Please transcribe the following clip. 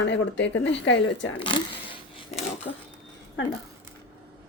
കൊടുത്തേക്കുന്നത്. കയ്യിൽ വെച്ചാണെങ്കിൽ നോക്ക്, കണ്ടോ?